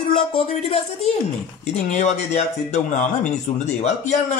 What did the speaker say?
ඉරුලක් ඕකෙ පිටිපස්සේ තියෙන්නේ. ඉතින් ඒ වගේ දෙයක් සිද්ධ වුණාම මිනිස්සුන්ට දේවල් කියන්න.